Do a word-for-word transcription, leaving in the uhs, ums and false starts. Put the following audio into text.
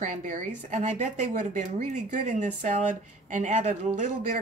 Cranberries, and I bet they would have been really good in this salad and added a little bit of